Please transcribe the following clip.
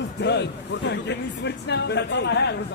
Done. Can we switch now? That's all I had was.